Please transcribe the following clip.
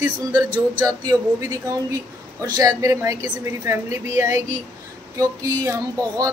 सुंदर जोत जाती है वो भी दिखाऊंगी। और शायद मेरे मायके से मेरी फैमिली भी आएगी, क्योंकि हम बहुत।